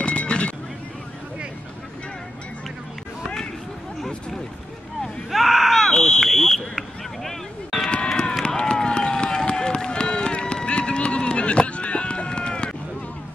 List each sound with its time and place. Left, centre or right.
0.0 s vehicle: left
5.3 s a sound: centre
8.2 s run: left